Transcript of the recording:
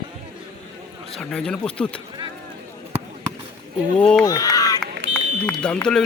Shot নেওয়ার জন্য প্রস্তুত। ও, দুর্দান্ত লেভেল।